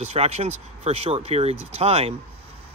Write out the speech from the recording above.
Distractions for short periods of time.